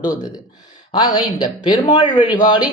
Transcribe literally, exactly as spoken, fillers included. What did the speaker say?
வந்தது. ஆக இந்த பெருமாள் வழிபாடு.